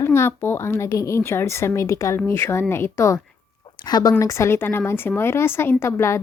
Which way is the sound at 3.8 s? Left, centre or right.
Left.